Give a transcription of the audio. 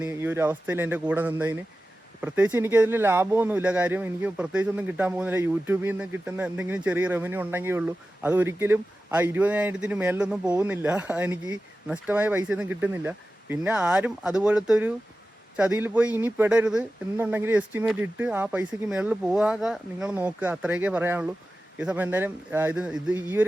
ഈ ഒരു അവസ്ഥയിൽ എന്റെ കൂടെ നിന്നതിന്. പ്രത്യേകിച്ച് എനിക്കതിൽ ലാഭമൊന്നുമില്ല. കാര്യം എനിക്ക് പ്രത്യേകിച്ചൊന്നും കിട്ടാൻ പോകുന്നില്ല. യൂട്യൂബിൽ നിന്ന് കിട്ടുന്ന എന്തെങ്കിലും ചെറിയ റവന്യൂ ഉണ്ടെങ്കിലേ ഉള്ളൂ. അതൊരിക്കലും ആ 20,000-ന് മേലിലൊന്നും പോകുന്നില്ല. എനിക്ക് നഷ്ടമായ പൈസയൊന്നും കിട്ടുന്നില്ല. പിന്നെ ആരും അതുപോലത്തെ ഒരു ചതിയിൽ പോയി ഇനി പെടരുത് എന്നുണ്ടെങ്കിൽ എസ്റ്റിമേറ്റ് ഇട്ട് ആ പൈസയ്ക്ക് മേളിൽ പോകാതെ നിങ്ങൾ നോക്കുക, അത്രയൊക്കെ പറയാനുള്ളൂ. അപ്പോൾ എന്തായാലും ഇത് ഈ ഒരു